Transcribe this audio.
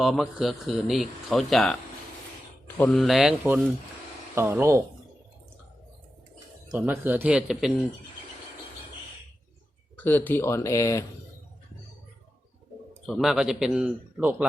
มะเขือขื่นนี่เขาจะ ทนแล้งทน ต่อโรค ส่วนมะเขือเทศจะเป็น พืชที่อ่อนแอ ส่วนมากก็จะเป็นโรค